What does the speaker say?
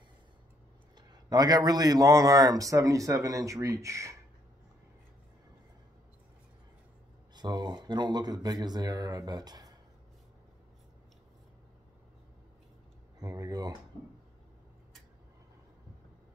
Now I got really long arms, 77-inch reach. So they don't look as big as they are, I bet. There we go.